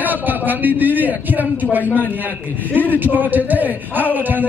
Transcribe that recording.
Hapa kwa Biblia, kila mtu kwa imani yake, ili tukawatetee hawa Watanzania.